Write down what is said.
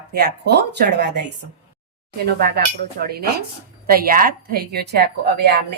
આખો ચડવા દઈશું. તેનો ભાગ આપણો ચડીને તૈયાર થઈ ગયો છે આખો. હવે આમને.